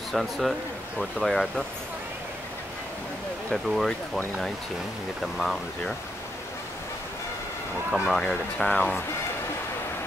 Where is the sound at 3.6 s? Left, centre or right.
Centre.